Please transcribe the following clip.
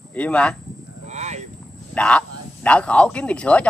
Im mà. Đỡ khổ kiếm tiền sữa cho.